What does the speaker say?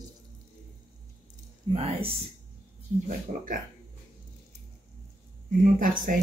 Mas a gente vai colocar. Não tá certo.